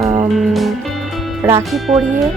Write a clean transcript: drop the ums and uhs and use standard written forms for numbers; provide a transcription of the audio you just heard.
রাখি পরিয়ে।